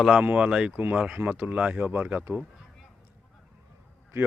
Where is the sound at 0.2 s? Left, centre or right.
Centre.